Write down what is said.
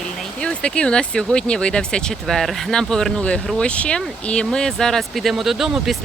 І ось такий у нас сьогодні видався четвер. Нам повернули гроші, і ми зараз підемо додому після.